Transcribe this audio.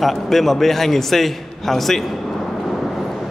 BMW 2000C hàng xịn.